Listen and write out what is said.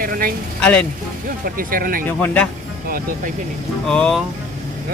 09. Alin? Yun, 1409. Yung Honda? Oo, 25 yun eh. Oo.